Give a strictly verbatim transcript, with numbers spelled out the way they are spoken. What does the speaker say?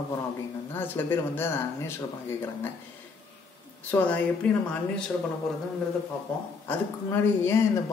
போகிறோம் அப்படின்னா, சில பேர் வந்து அதை அன்இன்ஸ்டால் பண்ண கேட்குறாங்க. ஸோ அதை எப்படி நம்ம அன்இன்ஸ்டால் பண்ண போகிறதுங்கிறத பார்ப்போம். அதுக்கு முன்னாடி ஏன் இந்த